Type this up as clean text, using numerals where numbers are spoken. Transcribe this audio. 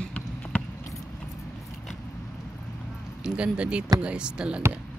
Ang ganda dito guys talaga.